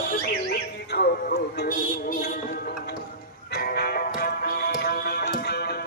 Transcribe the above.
আসবে কি কখনো?